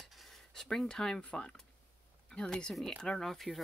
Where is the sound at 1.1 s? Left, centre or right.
Left.